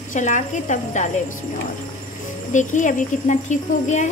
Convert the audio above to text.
चला के तब डालें उसमें। और देखिए अभी कितना ठीक हो गया है।